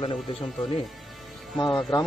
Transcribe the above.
అనే ఉద్దేశంతో మా గ్రామ.